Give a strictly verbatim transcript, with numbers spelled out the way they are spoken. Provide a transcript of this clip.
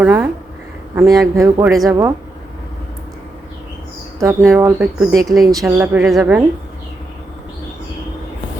না, আমি একভাবে করে যাব। তো আপনারা অল্প একটু দেখলে ইনশাল্লাহ পেরে যাবেন।